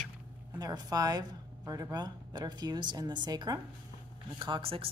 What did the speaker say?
And there are 5 vertebrae that are fused in the sacrum, the coccyx.